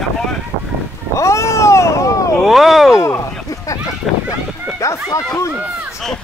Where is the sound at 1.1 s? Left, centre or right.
Left.